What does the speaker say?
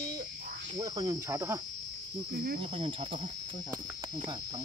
Ua qhov nyuag ntshav rau ha. Ua qhov nyuag ntshav rau ha. Không phải.